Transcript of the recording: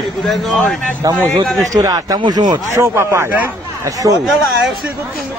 É nóis. Tamo junto, misturado, tamo junto. Show, papai. É show. Bota lá, eu sigo tudo.